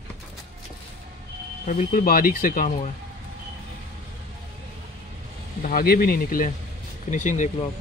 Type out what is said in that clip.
भाई बिल्कुल बारीक से काम हुआ है, धागे भी नहीं निकले। फिनिशिंग देख लो आप।